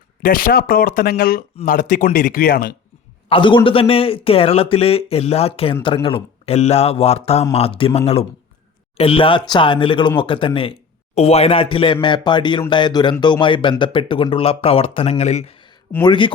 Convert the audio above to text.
രക്ഷാപ്രവർത്തനങ്ങൾ നടത്തിക്കൊണ്ടിരിക്കുകയാണ്. അതുകൊണ്ട് തന്നെ കേരളത്തിലെ എല്ലാ കേന്ദ്രങ്ങളും എല്ലാ വാർത്താ മാധ്യമങ്ങളും എല്ലാ ചാനലുകളുമൊക്കെ തന്നെ വയനാട്ടിലെ മേപ്പാടിയിലുണ്ടായ ദുരന്തവുമായി ബന്ധപ്പെട്ടുകൊണ്ടുള്ള പ്രവർത്തനങ്ങളിൽ മുഴുകി.